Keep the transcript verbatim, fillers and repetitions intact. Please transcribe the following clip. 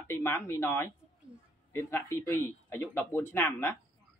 ទីម៉ានមីណយរៀនថ្នាក់ទីពីរអាយុដប់បួនឆ្នាំណា។